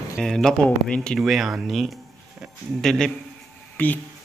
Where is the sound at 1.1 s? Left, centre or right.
Centre.